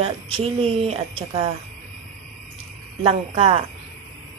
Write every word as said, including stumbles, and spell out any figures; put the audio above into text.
Chili at saka langka.